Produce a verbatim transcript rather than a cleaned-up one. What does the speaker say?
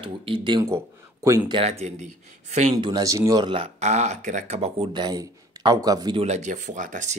Tugu i den kɔ. Ko in kɛra ten de, fɛn in donna Junior la. Aa, a kɛra kabako dan ye. Aw ka video lajɛ fo ka taa se.